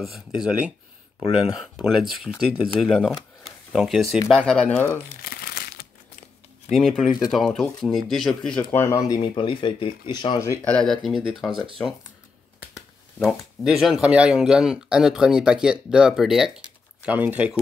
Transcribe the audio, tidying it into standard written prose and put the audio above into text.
Désolé pour la difficulté de dire le nom. Donc, c'est Barabanov des Maple Leafs de Toronto, qui n'est déjà plus, je crois, un membre des Maple Leafs, a été échangé à la date limite des transactions. Donc, déjà une première Young Gun à notre premier paquet de Upper Deck. Quand même très cool.